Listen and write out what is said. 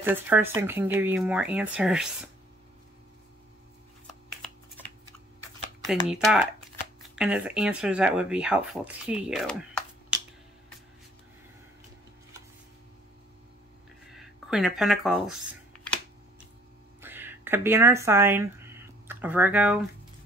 This person can give you more answers than you thought. And it's answers that would be helpful to you. Queen of Pentacles. Could be an earth sign, a Virgo.